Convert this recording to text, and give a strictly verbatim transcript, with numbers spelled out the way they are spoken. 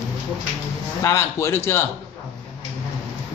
Ba bạn cuối được chưa?